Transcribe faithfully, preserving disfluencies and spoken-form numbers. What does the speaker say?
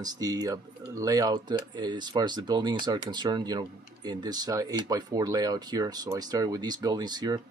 The uh, layout uh, as far as the buildings are concerned, you know, in this uh, eight by four layout here. So I started with these buildings here.